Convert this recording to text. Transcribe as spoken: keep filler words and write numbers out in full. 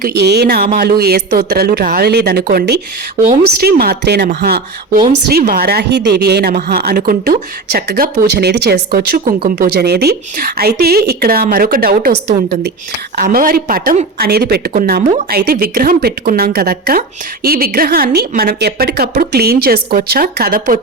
ఏ నామాలు ఏ స్తోత్రాలు రాలేదనుకోండి, ఓం శ్రీ మాత్రే నమః, ఓం శ్రీ వారాహి దేవి అయి నమః అనుకుంటూ చక్కగా పూజ అనేది చేసుకోవచ్చు, కుంకుమ పూజ అనేది. అయితే ఇక్కడ మరొక డౌట్ వస్తూ ఉంటుంది. అమ్మవారి పటం అనేది పెట్టుకున్నాము, అయితే విగ్రహం పెట్టుకున్నాం కదక్క, ఈ విగ్రహాన్ని మనం ఎప్పటికప్పుడు క్లీన్ చేసుకోవచ్చా, కదపొచ్చా?